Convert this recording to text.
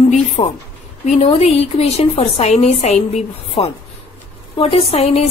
B form. We know the equation for sin A sin B form. What is sin A